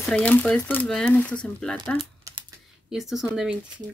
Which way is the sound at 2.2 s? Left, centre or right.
Right.